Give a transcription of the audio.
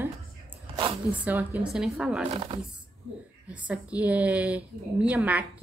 O pincel aqui, não sei nem falar, gente. Essa aqui é minha Mac.